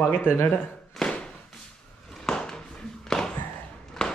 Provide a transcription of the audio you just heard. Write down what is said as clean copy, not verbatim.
Qua cái tên đó đó.